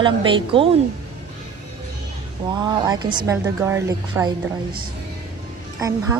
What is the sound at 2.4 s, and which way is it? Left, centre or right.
A woman's voice, centre.